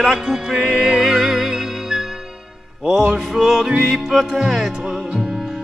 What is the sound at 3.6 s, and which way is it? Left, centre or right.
Speech, centre.